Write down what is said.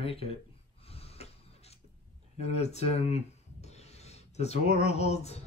Make it. And it's in this world.